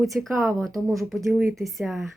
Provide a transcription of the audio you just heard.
Цікаво, то можу поділитися.